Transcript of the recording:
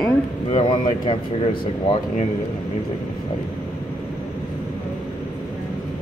That one like campfigure is like walking in, maybe they can fight.